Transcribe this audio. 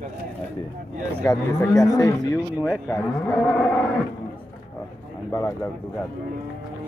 Aqui. Esse gado desse aqui é 6 mil, não é caro esse gado. Ó, a embalagem do gado.